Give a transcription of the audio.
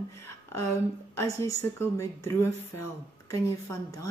As jy sukkel met droë vel, kan jy van daai